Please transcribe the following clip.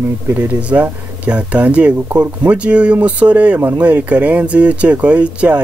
Mu iperereza ryatangiye gukorwa. Mu gihe uyu musore Emmanuel Karenzi ukekwaho icyaha.